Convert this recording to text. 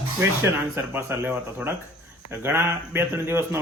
Question answer પાછા લેવાતા થોડાક ઘણા 2-3 દિવસનો.